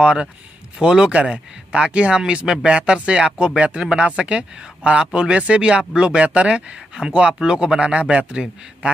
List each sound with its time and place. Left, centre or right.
0.0 s a man's voice: centre